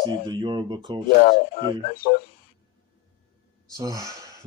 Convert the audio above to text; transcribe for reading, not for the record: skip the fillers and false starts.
See the Yoruba culture here. So.